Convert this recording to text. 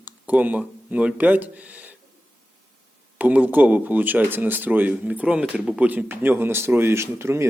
0,05. Помилково, виходить, настроїв мікрометр, бо потім під нього настроюєш нутромір.